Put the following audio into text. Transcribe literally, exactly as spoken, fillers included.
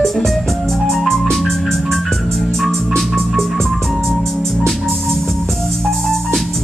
(no speech)